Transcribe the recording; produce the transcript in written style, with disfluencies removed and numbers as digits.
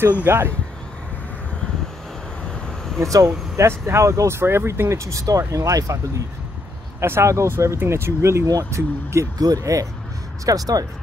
Till you got it. And so that's how it goes for everything that you start in life, I believe. That's how it goes for everything that you really want to get good at. You just got to start it.